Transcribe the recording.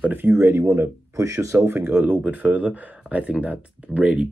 But if you really want to push yourself and go a little bit further, I think that really